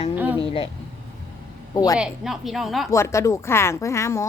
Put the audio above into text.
อยู่นี่แหละ ปวด นี่แหละเนาะพี่น้องเนาะ ปวดกระดูกข้างไปหาหมอ